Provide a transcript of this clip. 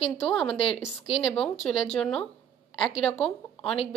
কিন্তু আমাদের স্কিন এবং চুলের জন্য একই রকম অনেক।